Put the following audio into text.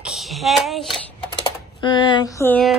Okay. Here.